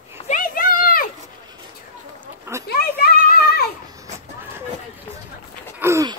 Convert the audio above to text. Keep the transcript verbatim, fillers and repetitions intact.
J J! J J!